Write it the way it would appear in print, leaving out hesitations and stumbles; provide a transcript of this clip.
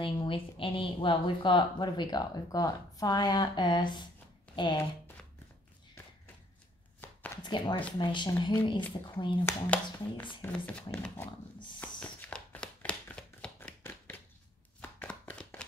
With any, well, we've got, what have we got? We've got fire, earth, air. Let's get more information. Who is the Queen of Wands, please? Who is the Queen of Wands?